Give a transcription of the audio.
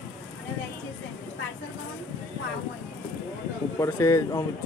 ऊपर से।